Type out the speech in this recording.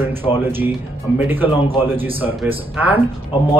Gastroenterology, a medical oncology service, and a